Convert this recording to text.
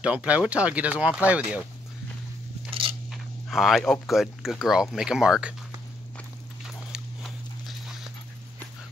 Don't play with Tug. He doesn't want to play with you. Hi. Oh, good. Good girl. Make a mark.